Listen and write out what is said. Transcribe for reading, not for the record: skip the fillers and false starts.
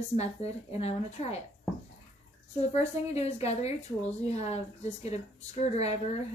This method, and I want to try it. So the first thing you do is gather your tools. You have just get a screwdriver.